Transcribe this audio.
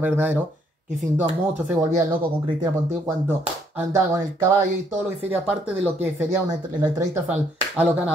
Verdadero, que sin duda mucho se volvía loco con Cristina Pontigo cuando andaba con el caballo y todo lo que sería parte de lo que sería la entrevista a los ganadores.